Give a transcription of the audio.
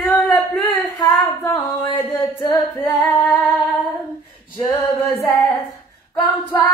Le plus ardent est de te plaire. Je veux être comme toi.